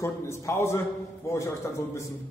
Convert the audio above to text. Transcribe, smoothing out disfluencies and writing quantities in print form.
Sekunden ist Pause, wo ich euch dann so ein bisschen